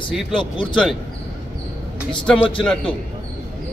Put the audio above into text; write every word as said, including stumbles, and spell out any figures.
సీట్లో కూర్చొని ఇష్టం వచ్చినట్టు.